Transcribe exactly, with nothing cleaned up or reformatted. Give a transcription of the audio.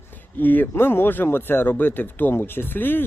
І ми можемо це робити в тому числі.